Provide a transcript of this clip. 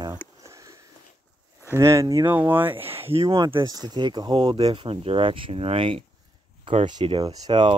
And then, you know what? You want this to take a whole different direction, right? Of course you do. So,